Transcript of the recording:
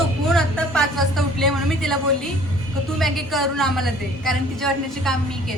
झोपून आता 5 वाजता उठले, म्हणून मी तिला बोलली का तू मॅगी करून आम्हाला दे, कारण तिच्या वाटण्याचे काम मी केले.